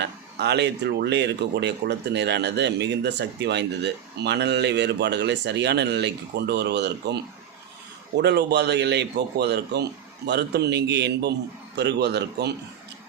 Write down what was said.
ஆலயத்தில் உள்ளே இருக்கக்கூடிய குளத்து நீரானது மிகுந்த சக்தி வாய்ந்தது. மனநிலை வேறுபாடுகளை சரியான நிலைக்கு கொண்டு வருவதற்கும், உடல் உபாதைகளை போக்குவதற்கும், வருத்தம் நீங்கி இன்பம் பெருகுவதற்கும்.